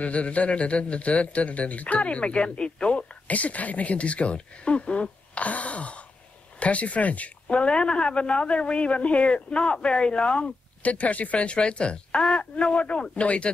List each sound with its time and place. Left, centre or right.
0.0 s a man's voice: left
3.3 s a man's voice: left